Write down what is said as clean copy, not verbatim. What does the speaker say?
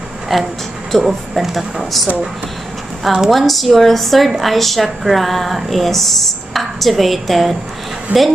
And Two of Pentacles. So once your third eye chakra is activated, then